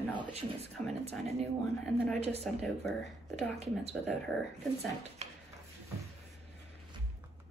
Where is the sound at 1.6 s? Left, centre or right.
Centre.